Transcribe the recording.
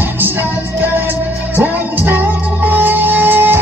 Untukmu.